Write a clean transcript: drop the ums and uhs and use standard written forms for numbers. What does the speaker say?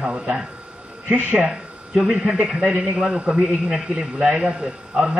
होता है। शिष्य 24 घंटे खड़े रहने के बाद वो कभी 1 मिनट के लिए बुलाएगा तो, और मैं।